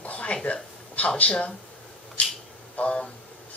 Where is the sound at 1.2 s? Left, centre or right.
Left.